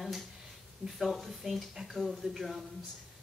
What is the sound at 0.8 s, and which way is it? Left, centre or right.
Speech, centre.